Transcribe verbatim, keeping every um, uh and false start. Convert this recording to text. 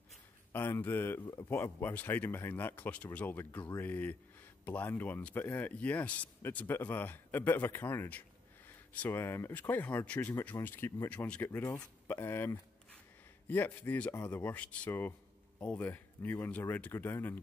And uh, what I was hiding behind that cluster was all the grey, bland ones. But uh, yes, it's a bit of a, a bit of a carnage. So um, it was quite hard choosing which ones to keep and which ones to get rid of. But um, yep, these are the worst. So all the new ones are ready to go down and